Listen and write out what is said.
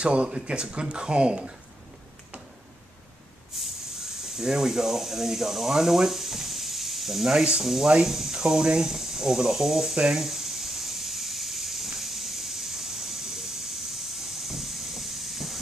Until it gets a good cone. There we go. And then you got onto it. The nice light coating over the whole thing.